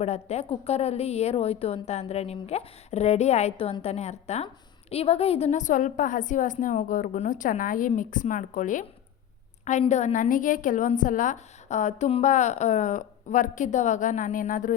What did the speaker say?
ಬಿಡತ್ತೆ. ಕುಕ್ಕರಲ್ಲಿ ಏರ್ ಹೋಯ್ತು ಅಂತ ಅಂದರೆ ನಿಮಗೆ ರೆಡಿ ಆಯಿತು ಅಂತಲೇ ಅರ್ಥ. ಇವಾಗ ಇದನ್ನು ಸ್ವಲ್ಪ ಹಸಿ ವಾಸನೆ ಹೋಗೋವರೆಗೂ ಚೆನ್ನಾಗಿ ಮಿಕ್ಸ್ ಮಾಡ್ಕೊಳ್ಳಿ. ಆ್ಯಂಡ್ ನನಗೆ ಕೆಲವೊಂದು ಸಲ ತುಂಬ ವರ್ಕ್ ಇದ್ದವಾಗ ನಾನೇನಾದರೂ.